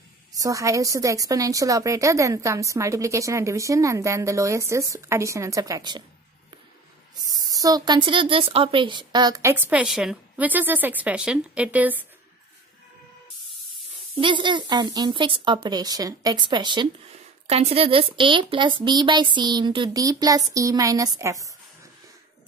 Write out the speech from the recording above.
So highest is the exponential operator, then comes multiplication and division, and then the lowest is addition and subtraction. So consider this operation expression. Which is this expression? This is an infix operation expression. Consider this A plus B by C into D plus E minus F.